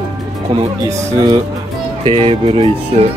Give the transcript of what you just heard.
この椅子、テーブル椅子。